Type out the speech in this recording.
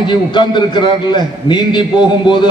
உட்கார்ந்து இருக்கிறார்ல, நீந்தி போகும்போது.